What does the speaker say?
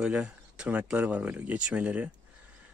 Böyle tırnakları var, böyle geçmeleri.